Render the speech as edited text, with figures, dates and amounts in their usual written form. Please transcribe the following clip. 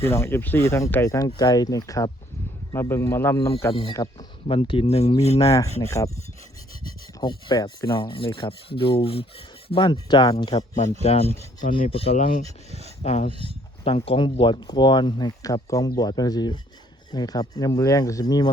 พี่น้อง FC ทั้งไกลทั้งไกลนะครับ มาเบิ่งหมอลำนำกันนะครับ วันที่ 1 มีนานะครับ 68 พี่น้องนี่ครับอยู่บ้านจานครับบ้านจาน ตอนนี้เพิ่นกำลัง ตั้งกองบวชก่อนนะครับ กองบวชเพิ่นสิ นี่ครับยามมื้อแลงก็สิมีหมอ